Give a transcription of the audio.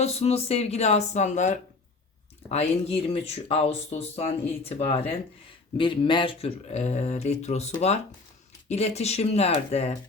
Biliyorsunuz sevgili aslanlar, ayın 23 Ağustos'tan itibaren bir Merkür retrosu var. İletişimlerde,